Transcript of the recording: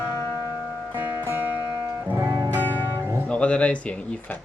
เราก็จะได้เสียง E flat.